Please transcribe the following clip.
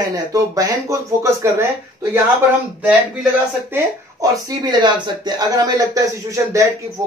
है, तो बहन को फोकस कर रहे हैं, तो यहां पर हम दैट भी लगा सकते हैं और सी भी लगा सकते हैं। अगर हमें लगता है सिचुएशन that की।